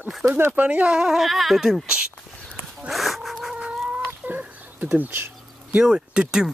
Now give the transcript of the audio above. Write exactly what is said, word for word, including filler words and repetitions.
Isn't that funny? You know what?